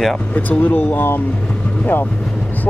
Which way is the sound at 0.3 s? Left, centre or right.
Left.